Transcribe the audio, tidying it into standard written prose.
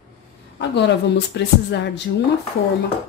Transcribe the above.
Agora vamos precisar de uma forma.